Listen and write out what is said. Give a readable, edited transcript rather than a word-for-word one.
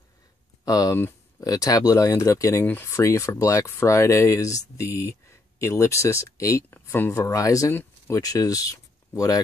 A tablet I ended up getting free for Black Friday is the Ellipsus 8 from Verizon, which is what